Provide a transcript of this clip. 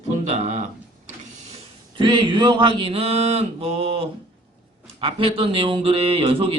본다. 뒤에 유형 확인은 뭐 앞에 했던 내용들의 연속이.